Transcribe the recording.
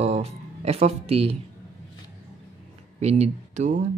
Of f of t, we need to